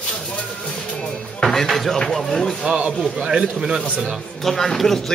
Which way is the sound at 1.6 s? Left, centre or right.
Centre.